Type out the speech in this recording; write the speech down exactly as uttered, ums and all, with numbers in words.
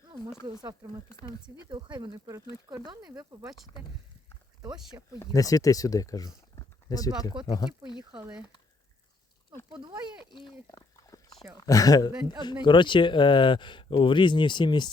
Ну, можливо, завтра ми поставимо це відео, хай вони перетнуть кордон, і ви побачите, хто ще поїхав. Не світи сюди, кажу. Не По два світи. Котики Ага. поїхали. Ну, по двоє і ще одне. одне. Коротше, е, в різні всі місця.